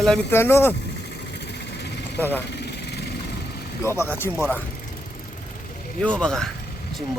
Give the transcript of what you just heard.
चला मित्रांनो, बघा, यो बघा चिंबोरा, यो बघा चिंबोरा.